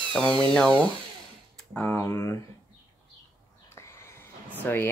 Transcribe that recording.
Someone we know.